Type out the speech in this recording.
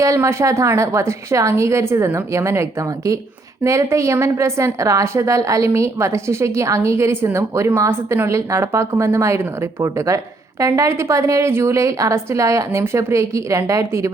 അൽ മഷാദാണ് വധശിക്ഷ അംഗീകരിച്ചതെന്നും യമൻ വ്യക്തമാക്കി. നേരത്തെ Yemen president Rashad al Alimi വധശിക്ഷയ്ക്ക് അംഗീകരിച്ചെന്നും ഒരു മാസത്തിനുള്ളിൽ നടപ്പാക്കുമെന്നുമായിരുന്നു റിപ്പോർട്ടുകൾ. 2017 ജൂലൈയിൽ അറസ്റ്റിലായ നിമിഷപ്രിയയ്ക്ക് 2020.